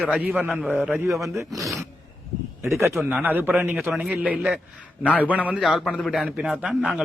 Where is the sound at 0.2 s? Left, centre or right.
Right.